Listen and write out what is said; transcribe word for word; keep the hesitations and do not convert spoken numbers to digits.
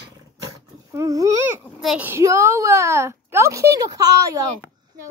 Mm-hmm. They sure were. Go King of Carlo. Yeah.